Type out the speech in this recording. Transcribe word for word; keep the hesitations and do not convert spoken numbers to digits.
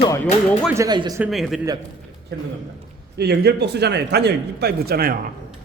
요, 요걸 제가 이제 설명해 드리려고 했는 겁니다. 이 연결 복수잖아요. 단열 이빠이 붙잖아요.